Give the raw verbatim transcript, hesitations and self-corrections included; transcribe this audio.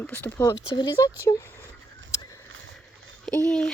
Поступово в цивілізацію. І.